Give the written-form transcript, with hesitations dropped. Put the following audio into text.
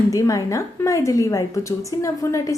అంది మైనా మైథిలి వైపు చూసి నవ్వు.